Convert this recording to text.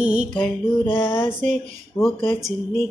కళ్ళు రాసే ఒక చిన్ని.